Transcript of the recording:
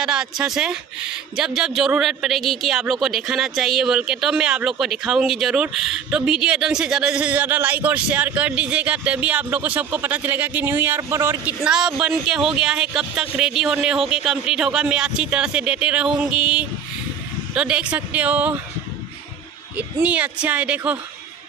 ज़्यादा अच्छा से जब जब ज़रूरत पड़ेगी कि आप लोग को दिखाना चाहिए बोल के, तो मैं आप लोग को दिखाऊंगी ज़रूर। तो वीडियो एकदम से ज़्यादा से ज़्यादा लाइक और शेयर कर दीजिएगा, तभी आप लोग को सबको पता चलेगा कि न्यू ईयर पर और कितना बन के हो गया है, कब तक रेडी होने होके कंप्लीट होगा। मैं अच्छी तरह से देते रहूँगी। तो देख सकते हो इतनी अच्छा है, देखो।